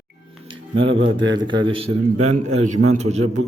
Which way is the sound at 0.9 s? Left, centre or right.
Right.